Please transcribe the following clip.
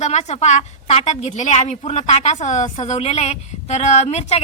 असं पहा ताटात घेतलेले आहे आम्ही, पूर्ण ताट असं सजवलेलं आहे. तर मिरच्या.